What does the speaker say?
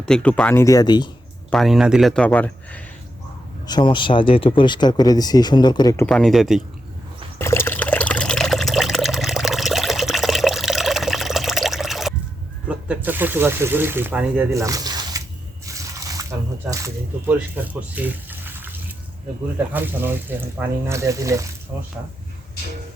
একটু পানি দিয়া দিই, পানি না দিলে তো আবার সমস্যা, যেহেতু পরিষ্কার করে দিছি সুন্দর করে একটু পানি দিয়ে দিই। প্রত্যেকটা কচু গাছের গুঁড়িতেই পানি দিয়ে দিলাম, কারণ হচ্ছে আজকে যেহেতু পরিষ্কার করছি, গুঁড়িটা খামচানো হয়েছে, এখন পানি না দেওয়া দিলে সমস্যা।